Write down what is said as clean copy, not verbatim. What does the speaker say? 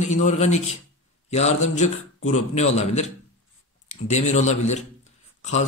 İnorganik yardımcı grup ne olabilir? Demir olabilir.